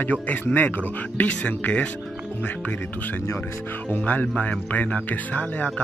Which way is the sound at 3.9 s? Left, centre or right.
Left.